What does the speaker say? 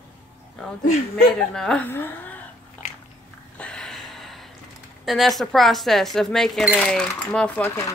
I don't think you made enough. And that's the process of making a motherfucking